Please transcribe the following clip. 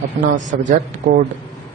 अपना subject code.